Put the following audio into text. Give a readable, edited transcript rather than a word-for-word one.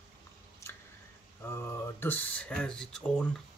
This has its own.